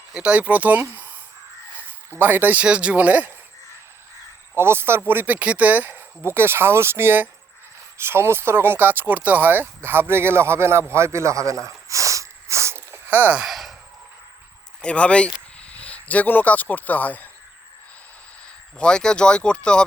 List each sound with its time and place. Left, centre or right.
0.1 s speech: centre
2.1 s speech: right
4.5 s speech: right
11.9 s a sound: right
13.4 s a sound: centre
14.8 s speech: centre
18.8 s speech: centre